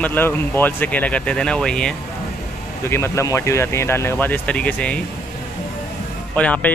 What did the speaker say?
मतलब बॉल से खेला करते थे ना, वही हैं, जो कि मतलब मोटी हो जाती हैं डालने के बाद, इस तरीके से ही। और यहाँ पे।